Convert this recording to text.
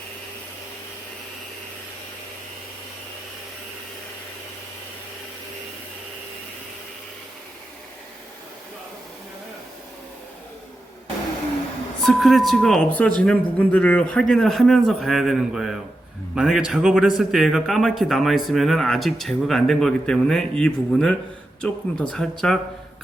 스크래치가 없어지는 부분들을 확인을 하면서 가야 되는 거예요. 만약에 작업을 했을 때 얘가 까맣게 남아있으면 아직 제거가 안 된 거기 때문에 이 부분을 조금 더 살짝.